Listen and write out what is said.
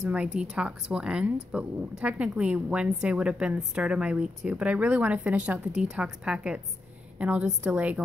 When my detox will end, but technically Wednesday would have been the start of my week 2, but I really want to finish out the detox packets, and I'll just delay going.